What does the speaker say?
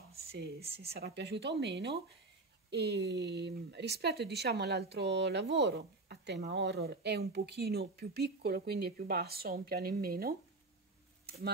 se sarà piaciuta o meno. E rispetto, diciamo, all'altro lavoro a tema horror è un pochino più piccolo, quindi è più basso, ha un piano in meno, ma